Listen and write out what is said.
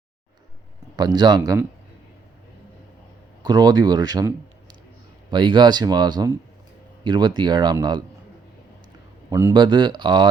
பஞ்சாங்கம் குரோதி வருஷம் வைகாசி மாதம் 27ஆம் நாள் 9/6.